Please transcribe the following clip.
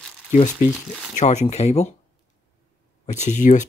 USB charging cable, which is USB.